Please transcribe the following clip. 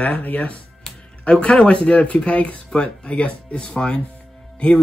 That, I guess. I kind of wish it did have two pegs, but I guess it's fine. Here we